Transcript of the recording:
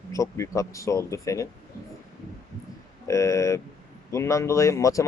Çok büyük katkısı oldu fenin. Bundan dolayı matematik